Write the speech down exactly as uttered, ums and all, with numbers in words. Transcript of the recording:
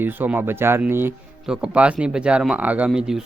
દિવસોમાં બજારની. તો કપાસની બજારમાં આગામી દિવસો.